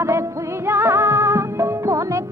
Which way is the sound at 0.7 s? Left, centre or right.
Right.